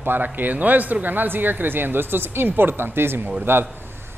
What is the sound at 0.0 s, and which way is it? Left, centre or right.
A man's voice, right.